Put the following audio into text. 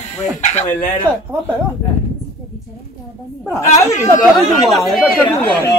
Come l'era? Cioè, vabbè, va. Bravo, Ah, visto? T'ho capito uguale, t'ho capito uguale.